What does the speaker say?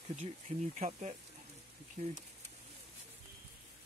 Can you cut that? Thank you.